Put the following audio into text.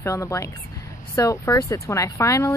Fill in the blanks. So first it's when I finally